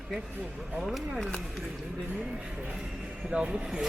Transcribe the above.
Kek buldu. Alalım yaylanın pirincini deneyelim işte ya. Pilavlık diyor.